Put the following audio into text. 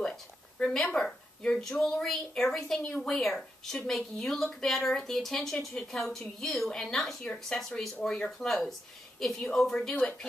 It. Remember, your jewelry, everything you wear should make you look better. The attention should go to you and not to your accessories or your clothes. If you overdo it,